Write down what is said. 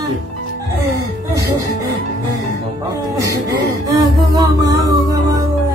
Aku gak mau, gak mau.